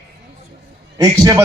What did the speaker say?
100.